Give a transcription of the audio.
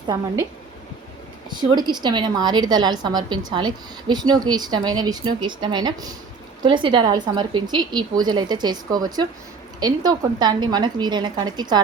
చేస్తామండి. శివుడికి ఇష్టమైన మారేడు దళాలు సమర్పించాలి. విష్ణువుకి ఇష్టమైన తులసి దళాలు సమర్పించి ఈ పూజలు అయితే చేసుకోవచ్చు. ఎంతో కొంత అండి మనకు వీలైన కాడికి.